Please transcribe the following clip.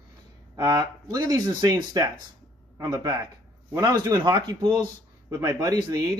Look at these insane stats on the back. When I was doing hockey pools with my buddies in the